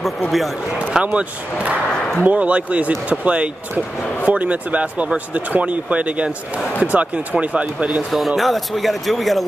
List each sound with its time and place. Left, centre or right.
0.9 s speech: right
8.4 s speech: centre